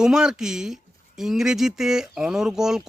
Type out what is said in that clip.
তোমার কি ইংরেজিতে অনর্গল।